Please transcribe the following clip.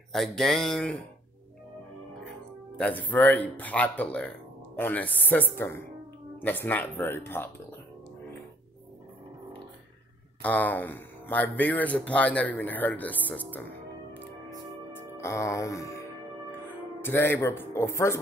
A game that's very popular on a system that's not very popular. My viewers have probably never even heard of this system. Today, first of